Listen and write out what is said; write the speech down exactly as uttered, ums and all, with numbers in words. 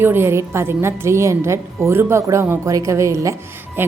Rate பார்த்தீங்கன்னா three hundred. ஒரு ரூபா கூட அவங்க குறைக்கவே இல்லை.